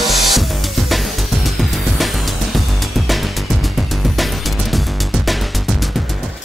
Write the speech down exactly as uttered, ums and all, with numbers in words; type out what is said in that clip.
(no speech)